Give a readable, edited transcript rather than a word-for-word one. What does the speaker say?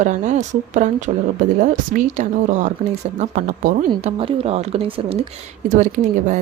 சூப்பரான சொல்கிற பதிலாக ஸ்வீட்டான ஒரு ஆர்கனைசர் தான் பண்ண போகிறோம். இந்த மாதிரி ஒரு ஆர்கனைசர் வந்து இது வரைக்கும் நீங்கள் வேறு.